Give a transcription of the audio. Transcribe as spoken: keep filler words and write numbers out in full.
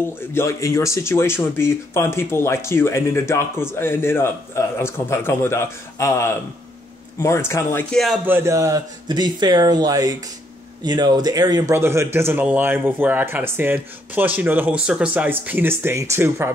Like in your situation would be find people like you. And then the doc was, and then uh, uh I was calling about the doc. Um, Martin's kind of like, yeah, but uh, to be fair, like, you know, the Aryan Brotherhood doesn't align with where I kind of stand. Plus, you know, the whole circumcised penis thing too probably.